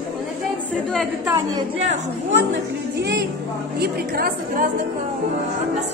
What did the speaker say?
Он является средой обитания для животных, людей и прекрасных разных атмосфер.